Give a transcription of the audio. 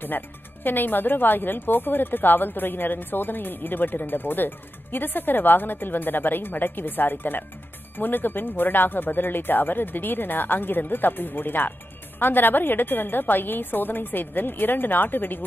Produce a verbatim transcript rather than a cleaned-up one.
சென்னை மதுரவாயலில் போக்குவரத்து காவல்துறையினரின் சோதனையில் ஈடுபட்டிருந்த போது இருசக்கர வாகனத்தில் வந்த நபரை மடக்கி விசாரித்தனர். முன்னுக்கு பின் முரணாக பதிலளித்த அவர் திடீரென அங்கிருந்து தப்பி ஓடினார். அந்த நபர் எடுத்து வந்த பையை சோதனை செய்ததில் இரண்டு நாட்டு வெடிகுண்டு.